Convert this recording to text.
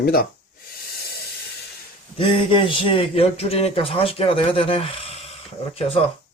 됩니다. 4개씩 10줄이니까 40개가 돼야 되네. 이렇게 해서.